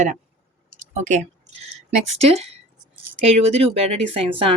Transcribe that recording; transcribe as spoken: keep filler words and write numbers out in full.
തരാം. Okay, next എഴുപത് രൂപയുടെ ഡിസൈൻസ് ആണ്.